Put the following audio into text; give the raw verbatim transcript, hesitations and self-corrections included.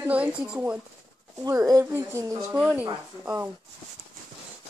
Nine six one, where everything is funny. Um.